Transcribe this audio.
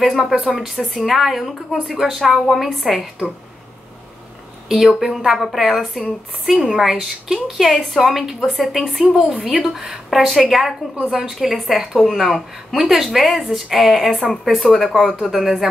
Vez uma pessoa me disse assim: ah, eu nunca consigo achar o homem certo. E eu perguntava pra ela assim: sim, mas quem que é esse homem que você tem se envolvido pra chegar à conclusão de que ele é certo ou não? Muitas vezes, essa pessoa da qual eu tô dando exemplo